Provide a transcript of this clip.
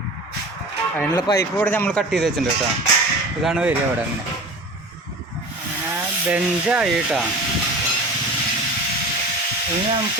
അതിനുള്ള പൈപ്പ് ഇവിടെ നമ്മൾ കട്ട് ചെയ്ത് വെച്ചിട്ടുണ്ട് കേട്ടോ. ഇതാണ് വരിക ഇവിടെ. അങ്ങനെ അങ്ങനെ ബെഞ്ചായി കേട്ടോ. ഇനി നമുക്ക്.